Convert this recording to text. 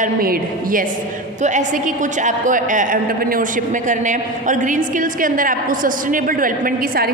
Made. Yes, तो ऐसे कि कुछ आपको एंटरप्रेन्योरशिप में करना है। और ग्रीन स्किल्स के अंदर आपको सस्टेनेबल डेवलपमेंट की सारी।